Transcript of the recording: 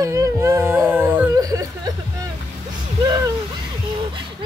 Oh.